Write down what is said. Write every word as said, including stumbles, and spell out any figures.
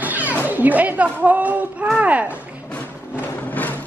You ate the whole pack.